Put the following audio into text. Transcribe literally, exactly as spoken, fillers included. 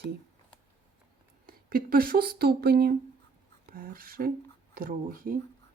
Підпишу ступені. Перший, другий,